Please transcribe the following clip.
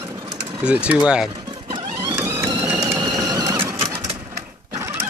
Is it too loud?